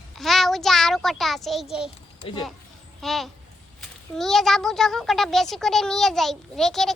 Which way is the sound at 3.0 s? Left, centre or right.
Centre.